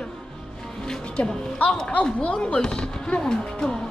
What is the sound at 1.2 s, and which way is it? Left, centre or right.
A woman's voice, left.